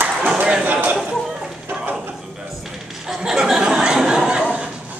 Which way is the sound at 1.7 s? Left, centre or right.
Right.